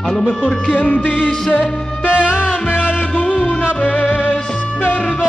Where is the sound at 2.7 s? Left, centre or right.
Left.